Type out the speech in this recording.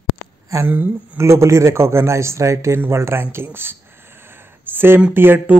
and globally recognized, right, in world rankings. Same tier 2